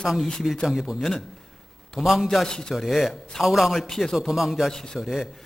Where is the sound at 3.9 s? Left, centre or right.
Centre.